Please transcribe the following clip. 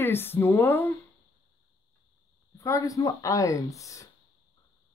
Ist nur eins.